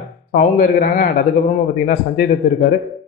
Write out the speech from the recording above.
So அவங்க இருக்கிறாங்க. And அதுக்கப்புறமா பார்த்தீங்கன்னா சஞ்சய் தத் இருக்கார்.